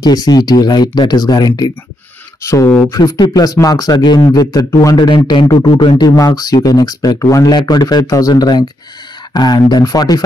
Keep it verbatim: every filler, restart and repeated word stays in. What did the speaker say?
K C E T, right? That is guaranteed. So fifty plus marks again with the two hundred ten to two twenty marks, you can expect one lakh twenty-five thousand rank, and then forty-five.